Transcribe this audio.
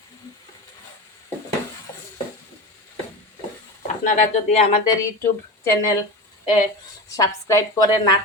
আপনারা যদি আমাদের YouTube channel subscribe করে না।